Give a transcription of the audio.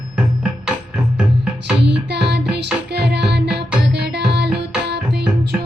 శీతాద్రి శిఖరాన పగడాలు తాపించు.